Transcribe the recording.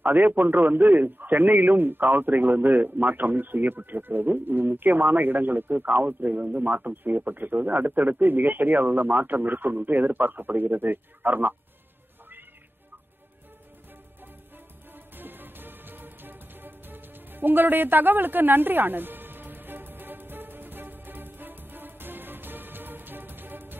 அதே போன்று வந்து சென்னையிலும் காவல்துறைகள் வந்து மாற்றம் செய்யப்பட்டிருக்கிறது. முக்கியமான இடங்களுக்கு காவல்துறை வந்து மாற்றம் செய்யப்பட்டிருக்கிறது. அடுத்தடுத்து மிகப்பெரிய அளவில் மாற்றம் இருக்கும் என்று எதிர்பார்க்கப்படுகிறது. அருணா, உங்களுடைய தகவலுக்கு நன்றி ஆனந்த்.